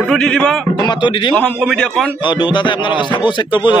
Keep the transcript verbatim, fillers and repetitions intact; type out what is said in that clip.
মোৰটো দি দিব। তোমাৰটো দি দিম। অসম কমেডি এখন। অঁ, দুটাতে আপোনালোকে চাব, চেক কৰিব।